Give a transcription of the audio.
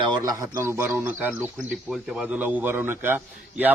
टावरला हात लावून उभा राहू नका, लोखंडी पोलच्या बाजूला उभा राहू नका. या.